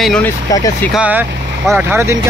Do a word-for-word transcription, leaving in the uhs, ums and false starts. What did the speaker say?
इन्होंने क्या क्या सीखा है और अठारह दिन के।